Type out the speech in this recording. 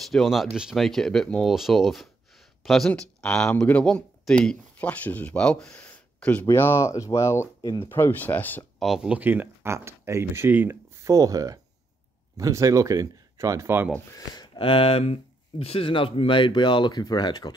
To do on that just to make it a bit more sort of pleasant. And we're going to want the flashers as well, because we are as well in the process of looking at a machine for her. When I say looking, trying to find one. The decision has been made, we are looking for a hedge cutter.